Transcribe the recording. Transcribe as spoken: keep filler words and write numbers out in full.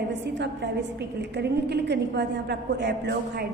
Privacy, तो आप privacy पे क्लिक करेंगे। क्लिक करने के बाद यहाँ पर आपको app lock hide.